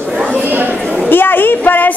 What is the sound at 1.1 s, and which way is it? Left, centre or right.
Speech, left.